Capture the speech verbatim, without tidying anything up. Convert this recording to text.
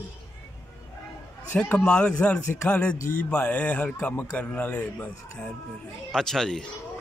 سکھ مالک سن، سکھاں نے جی بھائے ہر کم کرن والے، بس خیر فیر۔ اچھا جی۔